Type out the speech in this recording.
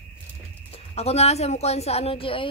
Ako na lang siya mukuhan sa ano, G, ay.